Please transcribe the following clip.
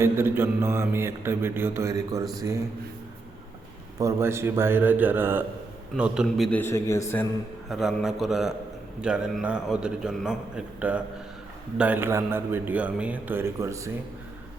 ভাইদের জন্য আমি একটা ভিডিও তৈরি করছি। প্রবাসী ভাইরা যারা নতুন বিদেশে গেছেন, রান্না করা জানেন না, ওদের জন্য একটা ডাইল রান্নার ভিডিও আমি তৈরি করছি।